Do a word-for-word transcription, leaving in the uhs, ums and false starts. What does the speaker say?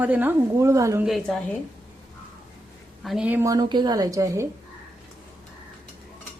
मध्ये ना गूळ घालून घ्यायचा आहे आणि हे मनुके घालायचे आहे.